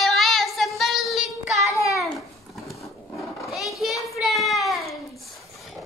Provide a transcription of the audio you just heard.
Assembling car है। देखिए friends.